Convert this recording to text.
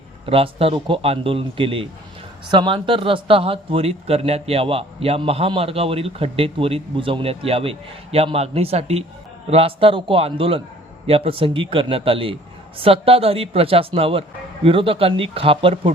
रास्ता रोको आंदोलन केले. समांतर रस्ता हा त्वरित करण्यात यावा, या महामार्गावरील खड्डे त्वरित बुजवण्यात यावे या मागणीसाठी रास्ता रोको आंदोलन या प्रसंगी करण्यात आले. सत्ताधारी प्रशासनावर विरोधकांनी खापर फोडले.